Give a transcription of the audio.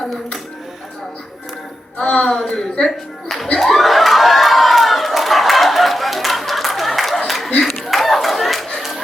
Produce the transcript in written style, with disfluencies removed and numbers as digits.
하나, 둘, 셋.